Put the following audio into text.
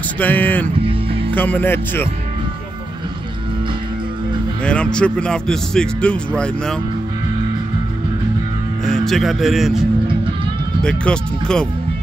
Stand coming at you. Man, I'm tripping off this 6 deuce right now. And check out that engine, that custom cover.